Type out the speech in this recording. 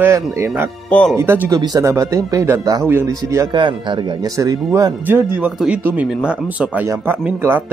Enak pol. Kita juga bisa nambah tempe dan tahu yang disediakan. Harganya seribuan. Jadi waktu itu Mimin maem sop ayam Pak Min Klaten.